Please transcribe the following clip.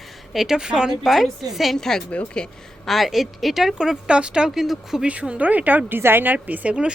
এটা front part same থাকবে, ওকে। আর এটার ক্রপ টপসটাও কিন্তু খুবই সুন্দর, এটাও ডিজাইনার পিস। এগুলো।